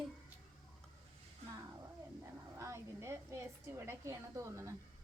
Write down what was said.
മാവ എന്താണ് ഇതിന്റെ വേസ്റ്റ് ഇവിടെയൊക്കെയാണ് തോന്നണത്.